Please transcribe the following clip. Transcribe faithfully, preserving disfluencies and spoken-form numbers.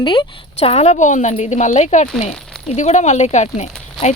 చాలా బాగుందండి. ఇది మల్లై కాటనే, ఇది కూడా మల్లై కాటనే. అయితే.